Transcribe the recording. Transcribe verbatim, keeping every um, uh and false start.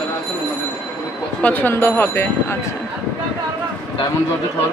পছন্দ হবে। আচ্ছা, ডায়মন্ড জর্জেট হওয়ার।